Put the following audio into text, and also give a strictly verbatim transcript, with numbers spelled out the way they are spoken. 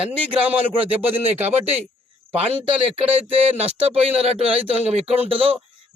అన్ని గ్రామాలు కూడా దెబ్బతిన్నాయి. కాబట్టి పంటలు ఎక్కడైతే నష్టపోయిన రైతాంగం ఎక్కడ ఉంటుందో.